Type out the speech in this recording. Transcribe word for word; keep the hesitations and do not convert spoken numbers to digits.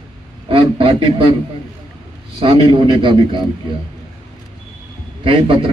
और पार्टी पर शामिल होने का भी काम किया। कई पत्र।